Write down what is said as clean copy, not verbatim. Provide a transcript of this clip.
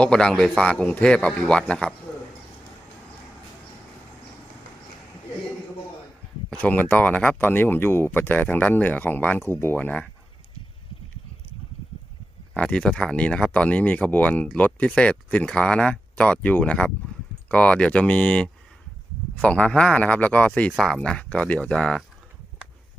กประดังเบซากรุงเทพอภิวัฒน์นะครับ มาชมกันต่อนะครับ ตอนนี้ผมอยู่ประแจทางด้านเหนือของบ้านคูบัวนะ อาทิสถานีนะครับ ตอนนี้มีขบวนรถพิเศษสินค้านะ จอดอยู่นะครับ ก็เดี๋ยวจะมี 255 นะครับ แล้วก็ 43 นะ ก็เดี๋ยวจะ